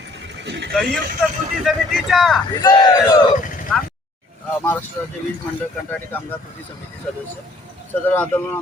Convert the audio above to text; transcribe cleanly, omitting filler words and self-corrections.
संयुक्त कृती समितीच्या. महाराष्ट्र राज्य वीज मंडळ कंत्राटी कामगार कृती समिती सदस्य. सदर आंदोलन.